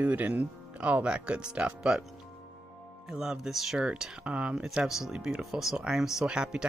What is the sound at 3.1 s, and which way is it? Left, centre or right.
Speech, centre.